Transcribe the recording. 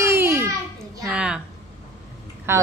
हाँ।